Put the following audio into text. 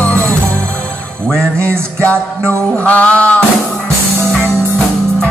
When he's got no heart.